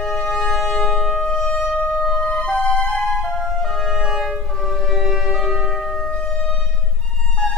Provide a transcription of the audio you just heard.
(no speech)